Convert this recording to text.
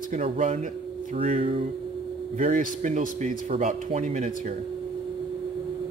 It's going to run through various spindle speeds for about 20 minutes here.